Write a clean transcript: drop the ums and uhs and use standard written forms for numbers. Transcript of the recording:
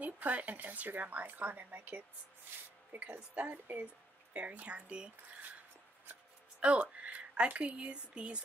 You put an Instagram icon in my kits because that is very handy. Oh, I could use these.